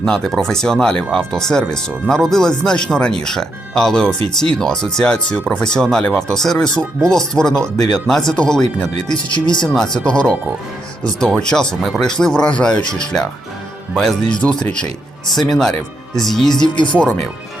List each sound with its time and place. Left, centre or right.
0.0 s speech: centre
9.0 s speech: left
9.6 s speech: centre
14.3 s speech: centre